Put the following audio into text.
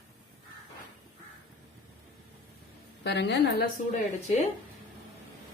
பாருங்க, நல்லா சூடாயிடுச்சு.